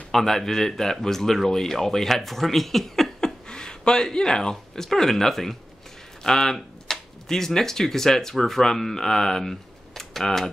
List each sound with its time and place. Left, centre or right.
0.1 s speech: centre
3.4 s speech: centre